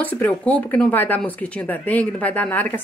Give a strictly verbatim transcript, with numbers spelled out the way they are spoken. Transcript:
Não se preocupe que não vai dar mosquitinho da dengue, não vai dar nada, que